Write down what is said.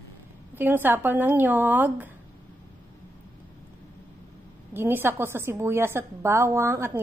Ito yung sapal ng nyog. Ginisa ko sa sibuyas at bawang at